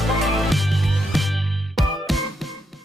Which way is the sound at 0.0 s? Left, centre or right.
Centre.